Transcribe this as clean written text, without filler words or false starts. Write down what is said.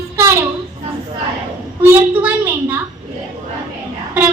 സംസ്കാരവും ഉയർത്തുവാൻ വേണ്ട.